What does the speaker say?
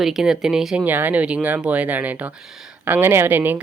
ഒരുക്കി നിർത്തിയതിന് ശേഷം ഞാൻ ഒരുങ്ങാൻ പോയതാണ് കേട്ടോ. അങ്ങനെ അവരെന്നെയും.